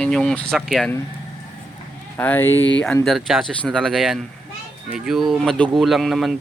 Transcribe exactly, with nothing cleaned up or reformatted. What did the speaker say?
Yung sasakyan ay under chassis na talaga yan. Medyo madugo lang naman.